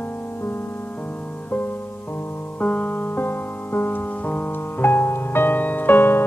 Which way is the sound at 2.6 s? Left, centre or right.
Left.